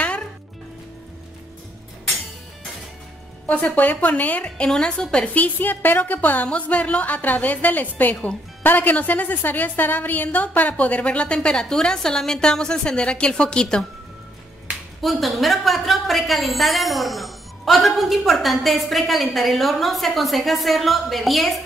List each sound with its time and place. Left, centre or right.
3.4 s a woman's voice: left
15.0 s a woman's voice: centre